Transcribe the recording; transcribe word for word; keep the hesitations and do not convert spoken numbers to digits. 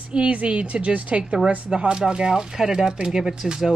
It's easy to just take the rest of the hot dog out, cut it up, and give it to Zoe.